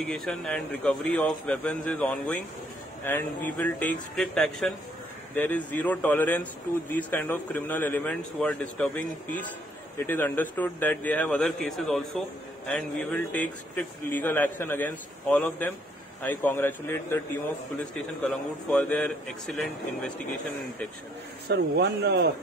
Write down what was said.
Investigation and recovery of weapons is ongoing and we will take strict action. There is zero tolerance to these kind of criminal elements who are disturbing peace. It is understood that they have other cases also, and we will take strict legal action against all of them. I congratulate the team of Police Station Calangute for their excellent investigation and detection. Sir, one.